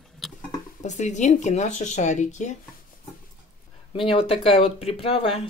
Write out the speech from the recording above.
Посерединке наши шарики. У меня вот такая вот приправа.